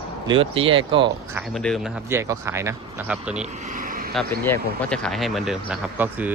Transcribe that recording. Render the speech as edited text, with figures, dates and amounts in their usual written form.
หรือจะแยกก็ขายเหมือนเดิมนะครับ แยกก็ขายนะครับ ตัวนี้ ถ้าเป็นแยกผมก็จะขายให้เหมือนเดิมนะครับ ก็คือ